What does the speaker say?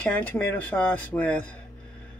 Canned tomato sauce with